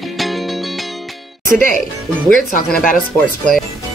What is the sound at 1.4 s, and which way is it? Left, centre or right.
Speech, right.